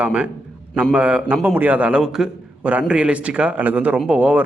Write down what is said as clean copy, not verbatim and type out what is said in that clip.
நம்ம நம்ப முடியாத அளவுக்கு ஒரு அன்ரியலிஸ்டிக்காக அல்லது வந்து ரொம்ப ஓவர்.